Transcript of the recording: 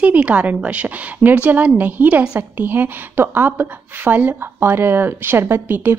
भी कारणवश निर्जला नहीं रह सकती हैं तो आप फल और शरबत पीते।